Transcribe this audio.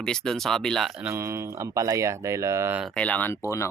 Doon sa kabila ng ampalaya dahil kailangan po na.